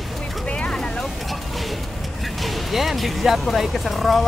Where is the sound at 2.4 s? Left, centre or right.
Centre.